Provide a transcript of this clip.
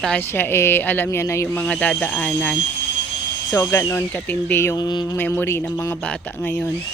Siya eh, alam niya na yung mga dadaanan. So, ganon katindi yung memory ng mga bata ngayon.